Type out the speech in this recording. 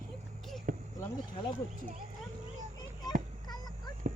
বলে, আমি তো খেলা করছি।